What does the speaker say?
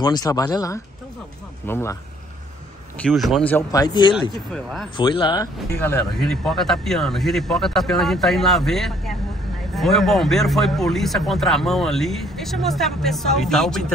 Jones trabalha lá. Então vamos, vamos. Vamos lá. Que o Jones é o pai dele. Será que foi lá? Foi lá. E galera, Giripoca tá piando. Giripoca tá piando, a gente tá indo lá ver. Foi o bombeiro, foi polícia contramão ali. Deixa eu mostrar pro pessoal o vídeo.